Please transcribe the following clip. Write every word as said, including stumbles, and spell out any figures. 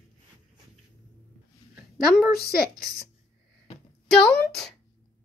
Number six. Don't.